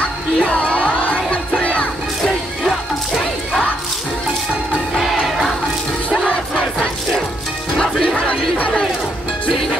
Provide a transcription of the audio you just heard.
よーいせいやせいあ人の集まるさっき祭り花火に例えよ。